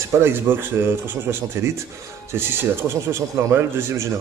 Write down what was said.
C'est pas la Xbox 360 Elite, celle-ci c'est la 360 normale, deuxième génération.